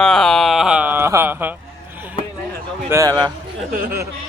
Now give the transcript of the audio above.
ผมไม่ได้ไลฟ์หาเขา ได้ละ